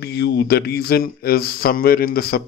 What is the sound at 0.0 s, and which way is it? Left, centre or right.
A man's voice, left.